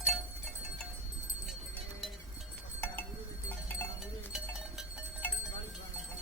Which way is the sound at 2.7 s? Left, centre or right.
Left.